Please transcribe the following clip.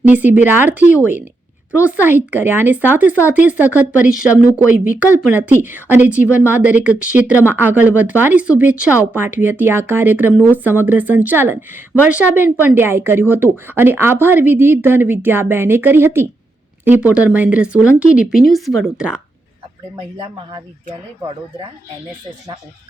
ની શિબિરાર્થીઓને પ્રોત્સાહિત કર્યા અને સાથે સાથે સખત પરિશ્રમનું કોઈ વિકલ્પ નથી અને જીવનમાં દરેક ક્ષેત્રમાં આગળ વધવાની શુભેચ્છાઓ પાઠવી હતી. આ કાર્યક્રમનું સમગ્ર સંચાલન વર્ષાબેન પંડ્યાએ કર્યું હતું અને આભાર વિધિ ધન વિદ્યાબેને કરી હતી. Reporter Mahendra Solanki, DP news, Vadodara. આપણે મહિલા મહાવિદ્યાલય વડોદરા એનએસએસના.